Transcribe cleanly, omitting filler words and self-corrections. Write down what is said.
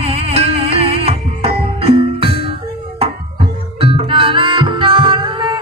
Tole-tole.